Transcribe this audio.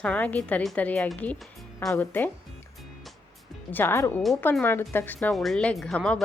ಚೆನ್ನಾಗಿ ತರಿ ತರಿಯಾಗಿ ಆಗುತ್ತೆ. ಜಾರ್ ಓಪನ್ ಮಾಡಿದ ತಕ್ಷಣ ಒಳ್ಳೆ ಘಮ.